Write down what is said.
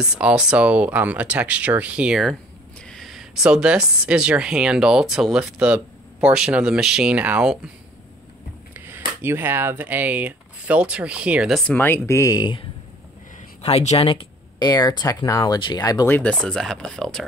Also a texture here. So this is your handle to lift the portion of the machine out. You have a filter here. This might be Hygienic Air Technology. I believe this is a HEPA filter.